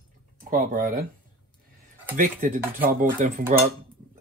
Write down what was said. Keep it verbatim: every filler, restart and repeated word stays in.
Qualbrädan. Viktigt att du tar bort den från.